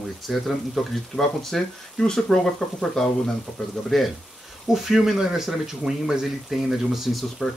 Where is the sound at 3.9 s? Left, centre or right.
Centre.